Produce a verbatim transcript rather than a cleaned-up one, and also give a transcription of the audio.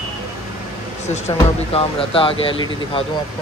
System का भी काम रहता है। आगे L E D दिखा दूँ आपको।